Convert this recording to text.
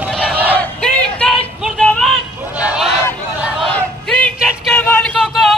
Green touch मुर्दाबाद, green touch के मालिकों को।